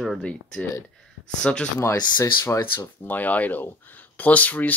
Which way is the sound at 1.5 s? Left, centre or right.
Centre.